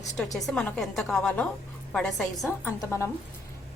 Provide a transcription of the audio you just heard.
Next వచ్చేసి మనకు ఎంత కావాలో వడ సైజు అంత మనం.